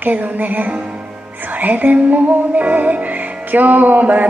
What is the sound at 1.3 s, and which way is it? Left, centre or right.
Music, right.